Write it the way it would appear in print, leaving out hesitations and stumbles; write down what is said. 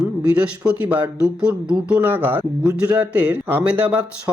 বৃহস্পতিবার দুপুর 2টো নাগাদ গুজরাটের আহমেদাবাদ।